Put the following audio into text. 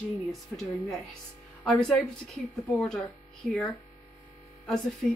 Genius for doing this. I was able to keep the border here as a feature.